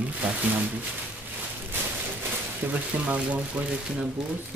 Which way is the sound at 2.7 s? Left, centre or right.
Right.